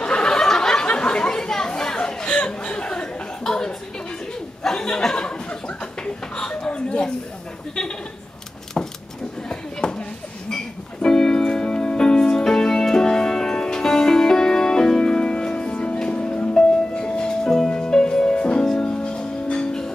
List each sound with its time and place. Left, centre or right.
0.0 s chatter: left
4.6 s a sound: centre
8.8 s keys jangling: centre
9.5 s a sound: left
10.5 s keyboard: centre
15.5 s music: left